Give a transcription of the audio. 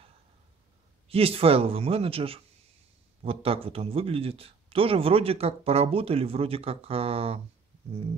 Есть файловый менеджер. Вот так вот он выглядит. Тоже вроде как поработали, вроде как.